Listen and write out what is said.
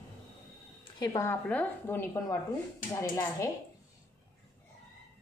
हे पहा, आपलं दोन्ही पण वाटून झालेलं आहे.